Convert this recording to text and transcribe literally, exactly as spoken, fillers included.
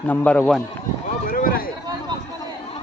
Number one.